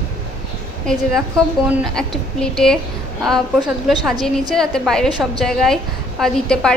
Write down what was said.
এই যে দেখো, বোন একটা প্লেটে প্রসাদগুলো সাজিয়ে নিচ্ছে যাতে বাইরে সব জায়গায় দিতে পারে।